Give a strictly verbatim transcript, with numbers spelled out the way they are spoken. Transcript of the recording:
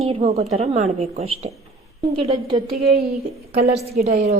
ನೀರು ಹೋಗೋ ಥರ ಮಾಡಬೇಕು ಅಷ್ಟೆ. ಗಿಡದ ಜೊತೆಗೆ ಈ ಕಲರ್ಸ್ ಗಿಡ ಇರೋ.